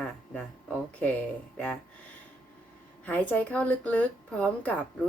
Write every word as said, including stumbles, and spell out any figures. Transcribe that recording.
นะโอเคนะ หายใจเข้าลึกๆ พร้อมกับรู้